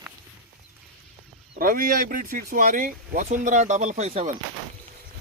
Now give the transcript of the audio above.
Ravi hybrid seeds వారి వసుంధర 557.